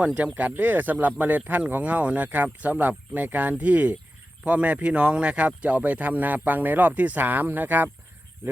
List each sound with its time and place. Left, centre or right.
0.0 s speech: centre